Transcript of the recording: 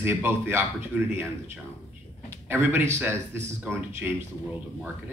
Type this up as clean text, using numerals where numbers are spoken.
Both the opportunity and the challenge. Everybody says this is going to change the world of marketing.